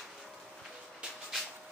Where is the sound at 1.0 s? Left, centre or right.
Centre.